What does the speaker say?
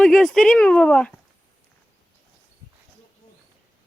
Göstereyim mi baba?